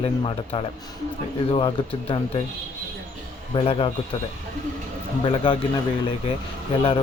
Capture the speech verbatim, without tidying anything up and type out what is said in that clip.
ಮಾಡುತ್ತಾಳೆ. ಇದು ಆಗುತ್ತಿದ್ದಂತೆ ಬೆಳಗಾಗುತ್ತದೆ. ಬೆಳಗಾಗಿನ ವೇಳೆಗೆ ಎಲ್ಲರೂ.